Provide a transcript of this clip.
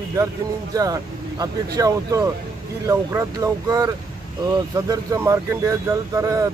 विद्यार्थिनींच्या अपेक्षा होतं की लवकरात लवकर सदरचं मार्कंडेय जल.